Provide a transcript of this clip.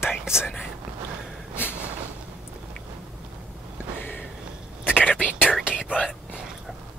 Things in it. It's gonna be turkey, but.